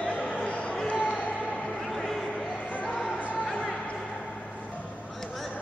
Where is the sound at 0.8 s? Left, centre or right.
Left.